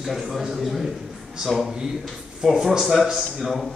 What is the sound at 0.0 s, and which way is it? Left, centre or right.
A man's voice, centre.